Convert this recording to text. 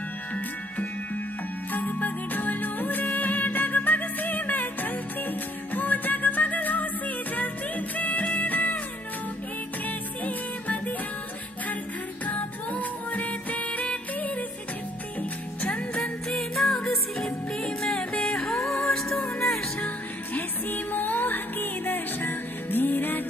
पग पग डोलूं रे डगमग सी मैं चलती हूँ, जगमग लो सी जलती, तेरे नैनों की कैसी मदिरा, थर थर कांपूं रे तेरे तीर से छिपती, चंदन ते नाग सी लिपटी, मैं बेहोश तू नशा, ऐसी मोह की दशा मेरा।